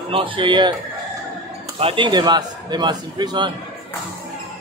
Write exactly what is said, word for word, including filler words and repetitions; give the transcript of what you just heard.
Not sure yet. But I think they must they must increase one.